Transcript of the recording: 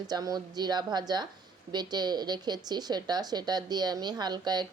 চামচ জিরা ভাজা বেটে রেখেছি, সেটা দিয়ে আমি হালকা।